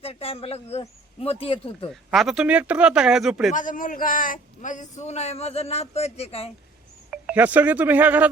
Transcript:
त्या टायमाला मत येत होतं. आता तुम्ही एकटं राहता का ह्या झोपडीत? माझा मुलगा आहे, माझी सून आहे, माझं नातू आहे, ते काय. ह्या सगळे तुम्ही ह्या घरात.